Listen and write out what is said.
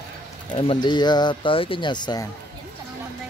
Mình đi tới cái nhà sàn.